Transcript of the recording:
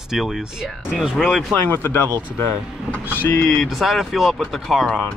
Steelies. Yeah. Christina's really playing with the devil today. She decided to fuel up with the car on.